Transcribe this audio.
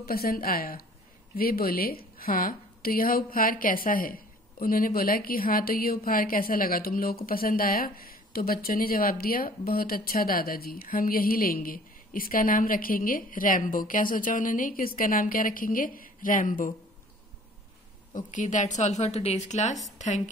पसंद आया। वे बोले, हाँ तो यह उपहार कैसा है? उन्होंने बोला कि हाँ तो ये उपहार कैसा लगा, तुम लोगों को पसंद आया? तो बच्चों ने जवाब दिया, बहुत अच्छा दादाजी, हम यही लेंगे, इसका नाम रखेंगे रैम्बो। क्या सोचा उन्होंने कि उसका नाम क्या रखेंगे? Rambo. Okay, that's all for today's class. Thank.